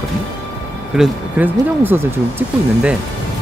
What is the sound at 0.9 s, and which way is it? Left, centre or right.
Speech, centre.